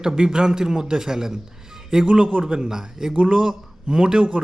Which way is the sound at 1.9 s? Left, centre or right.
Right.